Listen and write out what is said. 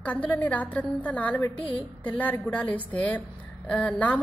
కందులని రాత్రంతా నానబెట్టి తెల్లారి గుడాలేస్తే.